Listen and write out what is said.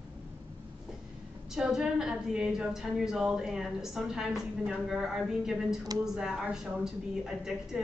Children at the age of 10 years old and sometimes even younger are being given tools that are shown to be addictive.